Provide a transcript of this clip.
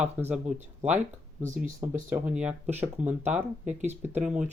Не забудь лайк, звісно, без цього ніяк. Пиши коментар якийсь підтримуючий.